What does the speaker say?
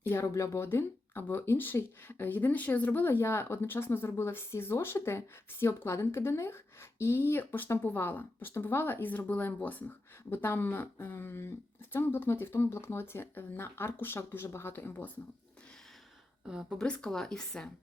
Я роблю або один, або інший. Єдине, що я зробила, я одночасно зробила всі зошити, всі обкладинки до них і поштампувала. Поштампувала і зробила ембосинг. Бо там в цьому блокноті, в тому блокноті на аркушах дуже багато ембосингу. Побризкала і все.